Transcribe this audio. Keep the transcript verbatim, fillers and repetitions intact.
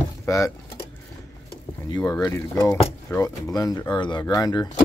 fat, and you are ready to go. Throw it in the blender or the grinder.